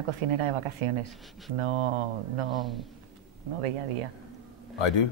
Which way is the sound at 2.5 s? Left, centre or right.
Centre.